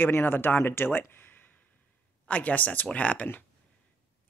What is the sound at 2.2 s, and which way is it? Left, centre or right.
Speech, left.